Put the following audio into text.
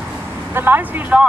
The lives we lost.